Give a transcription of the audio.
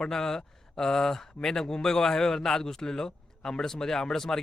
आपण मेन मुंबई गोवा हायवेवरनं आत घुसलेलो आंबडसमध्ये, आंबडस मार्गे.